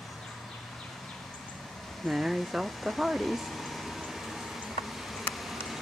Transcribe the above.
There he's off to Hardee's.